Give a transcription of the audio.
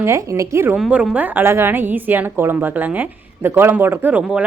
இன்றைக்கி ரொம்ப ரொம்ப அழகான ஈஸியான கோலம் பார்க்கலாங்க. இந்த கோலம் போடுறதுக்கு ரொம்ப.